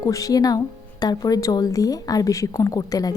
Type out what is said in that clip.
কষিয়ে নাও, তারপরে জল দিয়ে আর বেশিক্ষণ করতে লাগে।